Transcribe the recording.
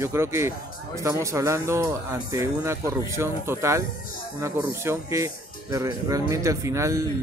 Yo creo que estamos hablando ante una corrupción total, una corrupción que realmente al final.